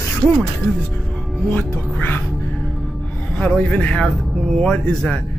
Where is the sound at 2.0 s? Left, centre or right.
Left.